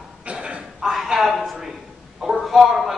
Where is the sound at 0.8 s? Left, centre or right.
Centre.